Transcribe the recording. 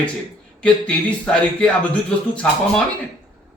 છે કે 23 તારીખે આ બધું જ વસ્તુ છાપવામાં આવી ને.